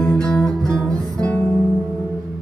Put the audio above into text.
Lo profundo.